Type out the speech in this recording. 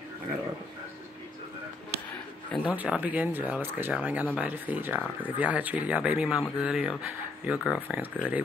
I gotta order. And don't y'all be getting jealous because y'all ain't got nobody to feed y'all. Because if y'all had treated y'all baby mama good or your girlfriends good, they